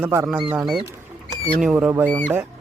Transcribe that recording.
പറഞ്ഞെന്നാണ് ഈ ന്യൂറോബയോണിന്റെ.